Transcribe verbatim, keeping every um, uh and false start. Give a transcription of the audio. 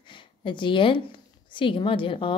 ديال سيغما ديال.